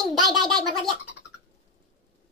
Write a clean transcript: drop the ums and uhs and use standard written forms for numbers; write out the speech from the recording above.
Die die die, मरवा दिया।